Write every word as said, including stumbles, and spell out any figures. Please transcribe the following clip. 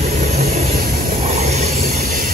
(no speech)